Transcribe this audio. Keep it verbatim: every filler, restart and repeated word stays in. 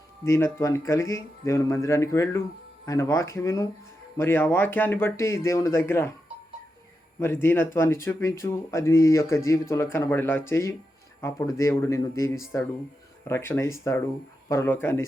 దీనత్వాన్ని కలిగి దేవుని మందిరానికి వెళ్ళు, ఆయన వాక్యం విను. మరి ఆ వాక్యాన్ని బట్టి దేవుని దగ్గర మరి దీనత్వాన్ని చూపించు. అది నీ యొక్క జీవితంలో కనబడేలా చెయ్యి. అప్పుడు దేవుడు నిన్ను దీవిస్తాడు, రక్షణ ఇస్తాడు, పరలోకాన్ని.